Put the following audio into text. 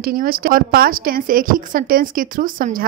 Continuous और past tense एक ही sentence के थ्रू समझा।